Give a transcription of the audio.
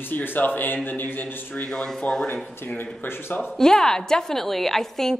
You see yourself in the news industry going forward and continuing to push yourself? Yeah, definitely. I think